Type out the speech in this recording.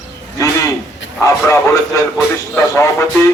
যিনি আপনারা বলেছেন প্রতিষ্ঠাতা সভাপতি।